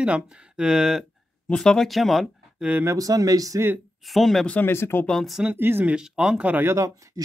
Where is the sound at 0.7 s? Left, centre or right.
Centre.